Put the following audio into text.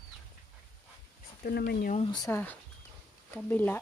Ito naman yung sa kabila.